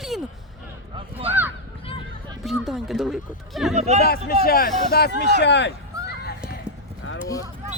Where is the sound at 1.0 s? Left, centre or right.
Right.